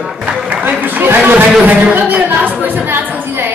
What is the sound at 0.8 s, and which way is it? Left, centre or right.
A woman's voice, right.